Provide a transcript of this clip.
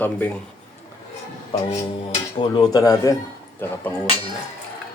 Kambing. Pang pulutan natin. Tsaka pang ulam na.